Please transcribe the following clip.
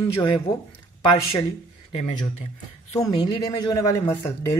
जो है वो पार्शियली डैमेज होते हैं। So mainly damage होने वाले मसल।